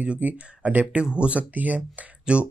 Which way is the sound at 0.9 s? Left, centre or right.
Right.